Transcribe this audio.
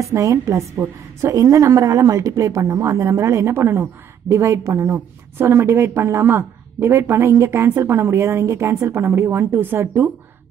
9 plus 4. So எந்த நம்பரால் multiply பண்ணமோ அந்த நம்பரால் என்ன பண்ணணும்? டிவைட் பண்ணணும். ஸோ நம்ம டிவைட் பண்ணலாமா? டிவைட் பண்ணால் இங்கே கேன்சல் பண்ண முடியாது, ஆனால் இங்கே கேன்சல் பண்ண முடியும். 1 2 sir 2.